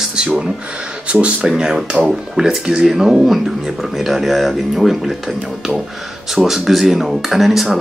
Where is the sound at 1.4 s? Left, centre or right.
Centre.